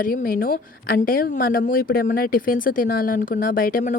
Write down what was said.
మరియు మెనూ అంటే మనము ఇప్పుడు ఏమైనా టిఫిన్స్ తినాలనుకున్నా, బయట ఏమైనా.